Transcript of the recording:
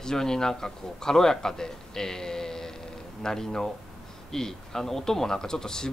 非常になんかこう軽やかで、鳴りのいい、音もなんかちょっと渋